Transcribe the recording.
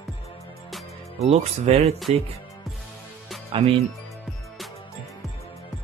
It looks very thick. I mean,